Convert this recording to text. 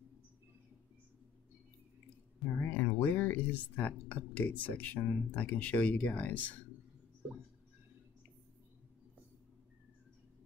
Alright, and where is that update section I can show you guys?